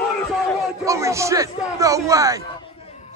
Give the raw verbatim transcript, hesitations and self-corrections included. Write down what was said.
Holy shit! No way!